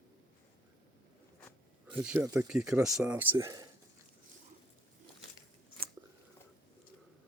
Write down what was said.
Хоча такі красавці.